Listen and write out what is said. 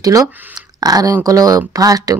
ଆର୍ ଏଙ୍କଲ first.